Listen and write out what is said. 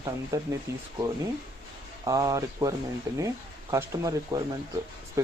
అంతటిని తీసుకొని ఆ రిక్వైర్మెంట్ని కస్టమర్ రిక్వైర్మెంట్.